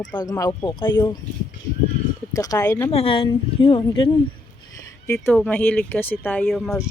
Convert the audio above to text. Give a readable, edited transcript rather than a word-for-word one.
Pag maupo kayo. Pagkakain naman, yun, ganun. Dito, mahilig kasi tayo mag